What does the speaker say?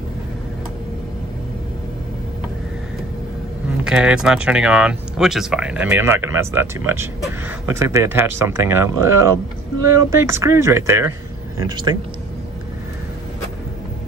Okay, it's not turning on, which is fine. I mean, I'm not gonna mess with that too much. Looks like they attached something in a little big screws right there. Interesting.